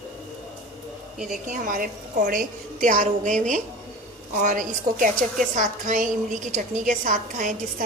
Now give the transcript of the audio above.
ये देखें हमारे पकौड़े तैयार हो गए हुए हैं और इसको केचप के साथ खाएं, इमली की चटनी के साथ खाएं, जिस तरह।